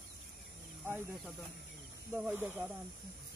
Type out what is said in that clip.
आई देखा दम, दम आई देखा आराम से।